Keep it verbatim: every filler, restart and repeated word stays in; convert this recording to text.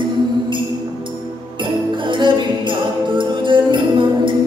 കനവില്ലാത്തൊരു ജന്മം.